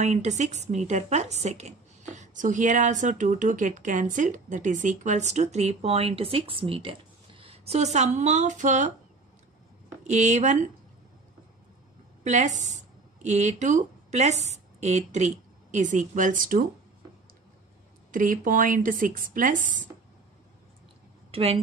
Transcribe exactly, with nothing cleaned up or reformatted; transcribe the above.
Point six meter per second. So here also two two get cancelled, that is equals to three point six meter. So sum of uh, A one plus A two plus A three is equals to three point six plus twenty.